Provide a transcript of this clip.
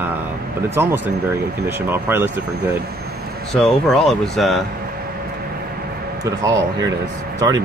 But it's almost in very good condition, but I'll probably list it for good. So overall, it was a good haul. Here it is. It's already